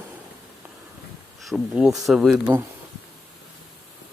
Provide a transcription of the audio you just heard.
Щоб було все видно.